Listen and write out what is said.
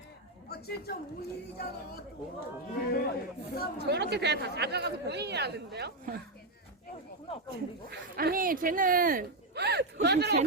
아, 7.51이잖아. 저렇게 그냥 다 가져가서 본인이라는데요? 아니, 쟤는.